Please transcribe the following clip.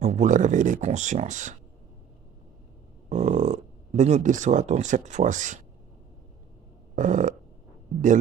Bu la réveil des consciences. Dañoo dellusiwaatoon cette fois-ci.